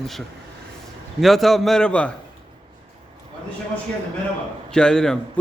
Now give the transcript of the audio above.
Danışıq. Nihat abi, merhaba. Kardeşim hoş geldin, merhaba. Gəlirəm. Bu